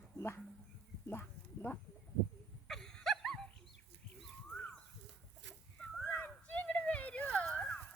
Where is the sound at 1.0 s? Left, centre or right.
Left.